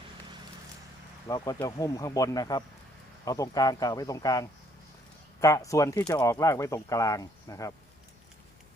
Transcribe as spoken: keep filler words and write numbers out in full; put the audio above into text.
เราก็จะหุ้มข้างบนนะครับ เอาตรงกลางกะไว้ตรงกลาง กะส่วนที่จะออกรากไว้ตรงกลางนะครับ